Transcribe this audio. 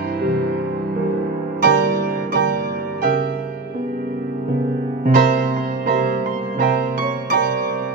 (no speech)